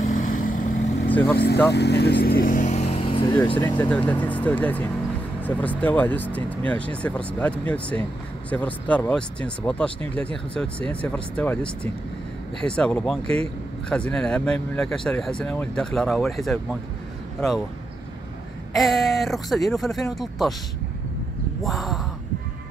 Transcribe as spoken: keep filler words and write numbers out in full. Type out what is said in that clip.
صفر ستة اثنين وستين تسعة وعشرين ثلاثة وثلاثين ستة وثلاثين، صفر ستة واحد وستين ثمانية وعشرين صفر سبعة ثمانية وتسعين، صفر ستة أربعة وستين سبعطاش اثنين وثلاثين خمسة وتسعين، صفر ستة واحد وستين. الحساب البنكي الخزينة العامة للمملكة شارع الحسن الأول الداخلة، راه هو الحساب البنكي، راه هو. آه الرخصة ديالو في ألفين وثلاثطاش. واو.